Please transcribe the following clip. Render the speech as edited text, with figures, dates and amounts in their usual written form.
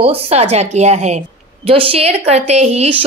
साझा किया है, जो शेयर करते ही।